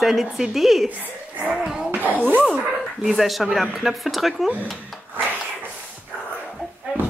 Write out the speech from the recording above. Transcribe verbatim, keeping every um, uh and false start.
Deine C D. Uh, Lisa ist schon wieder am Knöpfe drücken.